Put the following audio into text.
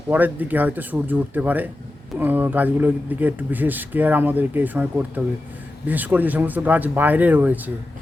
পরের দিকে হয়তো সূর্য উঠতে পারে। গাছগুলোর দিকে একটু বিশেষ কেয়ার আমাদেরকে এই সময় করতে হবে, বিশেষ করে যে সমস্ত গাছ বাইরে রয়েছে।